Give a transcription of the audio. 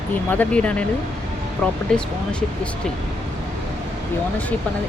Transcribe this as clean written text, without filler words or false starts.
ఈ mother deed అనేది properties ownership history. ఈ ఓనర్షిప్ అనేది.